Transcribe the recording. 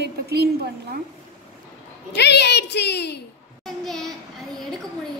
இப்போ க்ளீன் பண்ணலாம். ரெடி ஆயிடுச்சு. செஞ்சேன், அது எடுக்க முடியல.